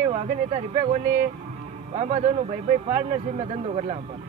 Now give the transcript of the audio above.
Wagon इतना रुपया कोनी। आपां दोनों भाई भाई पार्टनरशिप में धंधो कर लां आपां।